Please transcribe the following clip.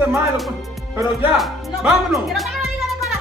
Malo, pues. Pero ya, no, vámonos. Quiero que me lo diga de corazón.